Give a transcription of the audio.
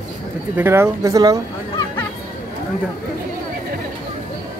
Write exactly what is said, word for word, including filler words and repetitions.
¿De qué, de qué lado? ¿De este lado?